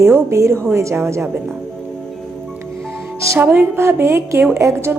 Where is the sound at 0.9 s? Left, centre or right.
Right.